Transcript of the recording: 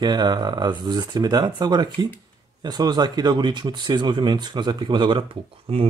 As duas extremidades. Agora aqui é só usar aquele algoritmo de 6 movimentos que nós aplicamos agora há pouco. Vamos